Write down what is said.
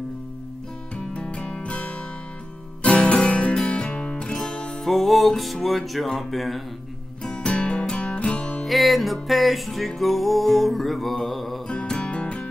Folks were jumping in the Peshtigo River.